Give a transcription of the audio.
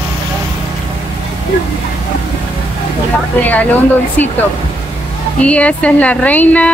Le regaló un dulcito. Y esta es la reina.